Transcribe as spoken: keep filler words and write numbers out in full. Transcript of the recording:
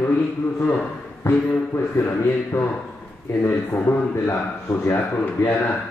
Hoy incluso tiene un cuestionamiento en el común de la sociedad colombiana.